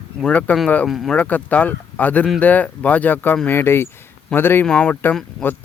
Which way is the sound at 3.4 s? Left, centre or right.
Left.